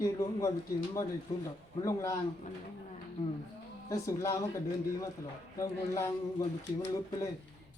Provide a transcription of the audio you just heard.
กี้งวดเมื่อกี้มันบ่ได้ทุนดอกมันลงราง มันลงล่าง แต่สูตรรางมันก็เดินดีมาตลอดแล้วงวดรางงวดเมื่อกี้มันหลุดไปเลย